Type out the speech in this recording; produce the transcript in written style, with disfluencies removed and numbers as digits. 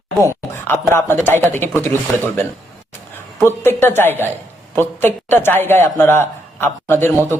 এবং আপনারা আপনাদের জায়গা থেকে প্রতিরোধ করে তুলবেন। প্রত্যেকটা জায়গায় আপনারা আপনাদের মতো।